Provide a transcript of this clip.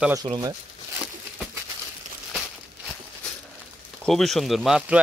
তালা শোরুমে। খুবই সুন্দর, মাত্র।